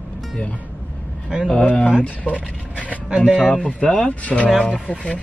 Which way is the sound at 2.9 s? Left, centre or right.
Right.